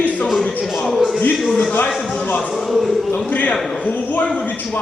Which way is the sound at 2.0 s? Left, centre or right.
Centre.